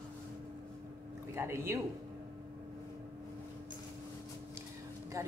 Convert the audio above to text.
We got a U. We got